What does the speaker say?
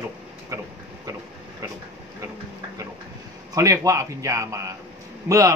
ดกกระดกกระดกกระดกกระดกกระดกเขาเรียกว่าอภิญญามา เมื่อ